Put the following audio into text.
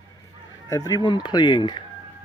Everyone playing.